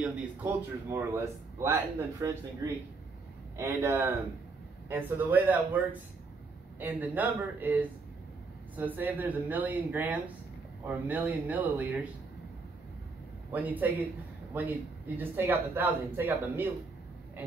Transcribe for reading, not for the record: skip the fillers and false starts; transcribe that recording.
Of these cultures, more or less, Latin, then French, then Greek. And so the way that works in the number is, so say if there's a million grams or a million milliliters, when you take it, when you just take out the thousand, you take out the mil, and